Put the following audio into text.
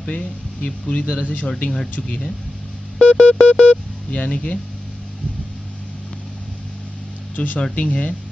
पे ये पूरी तरह से शॉर्टिंग हट चुकी है, यानी कि जो शॉर्टिंग है।